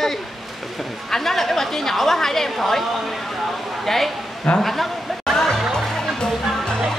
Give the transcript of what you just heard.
Anh nói là cái mà chia nhỏ quá hai đứa em khỏi. Chị. Hả? Anh nói.